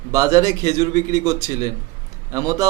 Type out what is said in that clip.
বাজারে খেজুর বিক্রি করছিলেন। এমতা।